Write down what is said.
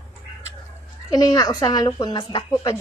Kini nga usa nga lukon mas dako pa.